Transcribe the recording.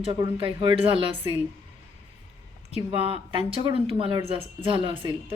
तुमच्याकडून काही हर्ट झालं असेल किंवा त्यांच्याकडून तुम्हाला हर्ट झालं असेल तर.